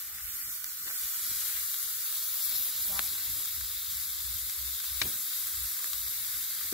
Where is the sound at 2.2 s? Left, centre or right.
Centre.